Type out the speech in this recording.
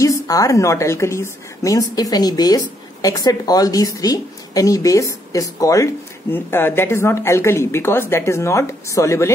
These are not alkalis. Means if any base except all these three, any base is called that is not alkali because that is not soluble.